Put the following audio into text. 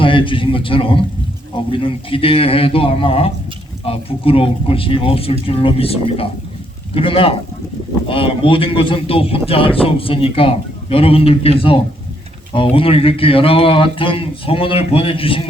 해 주신 것처럼 우리는 기대해도 아마 부끄러울 것이 없을 줄로 믿습니다. 그러나 모든 것은 또 혼자 할 수 없으니까 여러분들께서 오늘 이렇게 여러와 같은 성원을 보내주신.